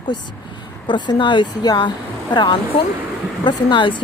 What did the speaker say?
Якось просинаюсь я ранком, просинаюсь.